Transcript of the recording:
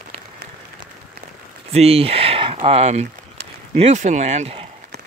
The Newfoundland